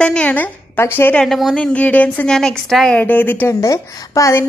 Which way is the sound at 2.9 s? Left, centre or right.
Left.